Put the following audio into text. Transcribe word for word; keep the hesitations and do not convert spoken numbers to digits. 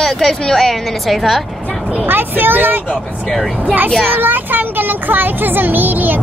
It goes in your ear and then it's over. Exactly. I feel like the build up is scary. Yeah. I feel like I'm gonna cry because Amelia.